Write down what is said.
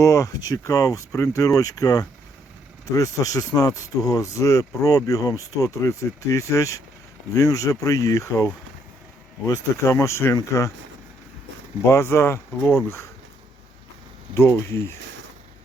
Хто чекав спринтерочка 316 з пробігом 130 тисяч, він вже приїхав. Ось така машинка. База Лонг. Довгий.